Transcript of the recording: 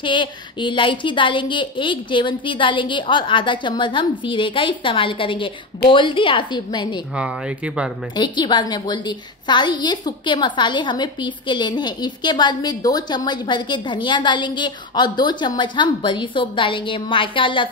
6 इलायची डालेंगे, 1 जैवंत्री डालेंगे और आधा चम्मच हम जीरे का इस्तेमाल करेंगे। बोल दी आसिफ मैंने। हाँ, एक ही बार में। एक ही बार में बोल दी। सारी ये सूखे मसाले हमें पीस के लेने हैं। इसके बाद में 2 चम्मच भर के धनिया डालेंगे और 2 चम्मच हम बड़ी सौंफ डालेंगे। माशाअल्लाह।